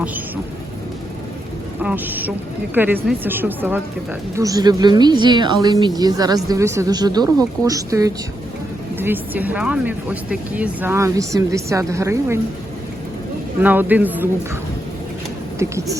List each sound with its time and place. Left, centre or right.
1.8 s speech: centre
13.6 s speech: centre
15.5 s speech: centre